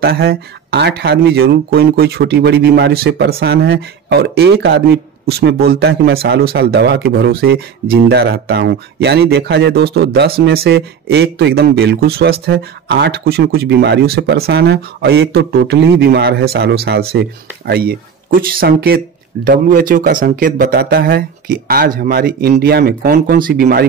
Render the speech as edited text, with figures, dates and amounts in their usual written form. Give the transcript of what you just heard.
है। 8 आदमी जरूर कोई न कोई छोटी बड़ी बीमारी से परेशान है और एक आदमी उसमें बोलता है कि मैं सालों साल दवा के भरोसे जिंदा रहता हूँ। यानी देखा जाए दोस्तों 10 में से एक तो एकदम बिल्कुल स्वस्थ है, 8 कुछ न कुछ बीमारियों से परेशान है और एक तो टोटली ही बीमार है सालों साल से। आइए कुछ संकेत, WHO का संकेत बताता है कि आज हमारी इंडिया में कौन कौन सी बीमारी।